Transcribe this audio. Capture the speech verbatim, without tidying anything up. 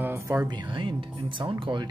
Uh, far behind in sound quality.